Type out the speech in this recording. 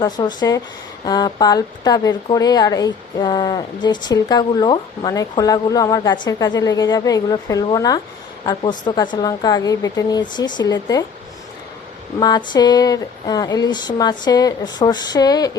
সর্ষে পাল্পটা বের করে আর এই যে ছিলকাগুলো মানে খোলাগুলো আমার গাছের কাজে লেগে যাবে, এগুলো ফেলবো না। আর পোস্ত কাঁচা লঙ্কা আগেই বেটে নিয়েছি শিলেতে। মাছের ইলিশ মাছের সর্ষে।